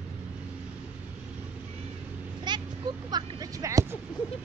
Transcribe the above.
Direct koek bakken dat je bent.